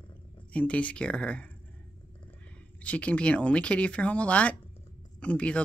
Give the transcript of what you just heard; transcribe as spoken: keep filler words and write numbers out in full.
I think they scare her. She can be an only kitty if you're home a lot and be the